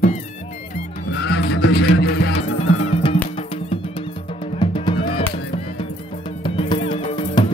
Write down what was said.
Rana Sindhu Sher Joiya.